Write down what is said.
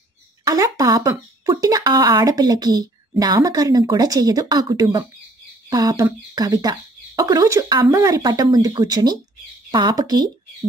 అలా పాపం పుట్టిన ఆ ఆడపిల్లకి నామకరణం కూడా చెయ్యదు ఆ కుటుంబం. పాపం కవిత ఒకరోజు అమ్మవారి పటం ముందు కూర్చొని పాపకి